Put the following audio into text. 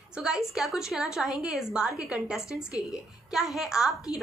So guys, क्या कुछ कहना चाहेंगे इस बार के कंटेस्टेंट्स के लिए? क्या है आपकी?